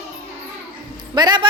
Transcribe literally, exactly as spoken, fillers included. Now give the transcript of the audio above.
બરાબર.